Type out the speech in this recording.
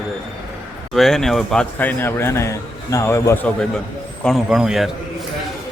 તો એને હવે ભાત ખાઈને આપણે એને ના હવે બસ હો ભાઈ, બંધ ઘણું ઘણું યાર.